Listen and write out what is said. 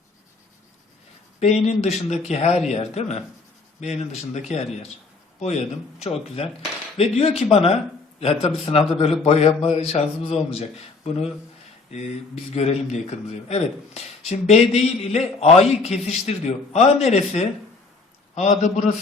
B'nin dışındaki her yer değil mi? B'nin dışındaki her yer. Boyadım. Çok güzel. Ve diyor ki bana, ya tabii sınavda böyle boyama şansımız olmayacak. Bunu biz görelim diye kırmızı. Evet. Şimdi B değil ile A'yı kesiştir diyor. A neresi? A da burası.